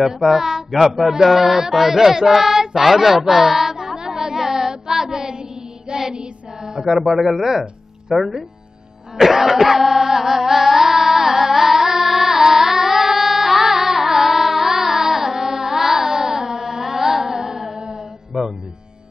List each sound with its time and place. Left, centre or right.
0.0 s speech: centre
5.9 s child singing: centre
7.0 s a man's voice: centre
9.2 s a sound: centre
18.3 s music: centre